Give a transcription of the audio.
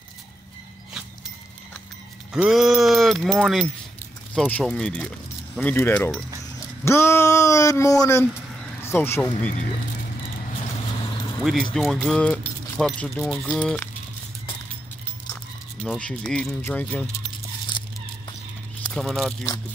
Good morning, social media. Let me do that over. Good morning, social media. Wheatie's doing good. Pups are doing good. You know, she's eating, drinking. She's coming out to use the